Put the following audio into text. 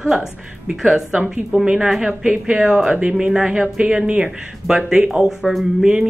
Plus, because some people may not have PayPal or they may not have Payoneer, but they offer many